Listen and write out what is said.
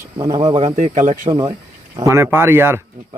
মানে আমার বাগান থেকে কালেকশন হয়। মানে পার ইয়ার?